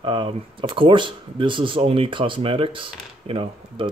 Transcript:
Of course, this is only cosmetics. You know, the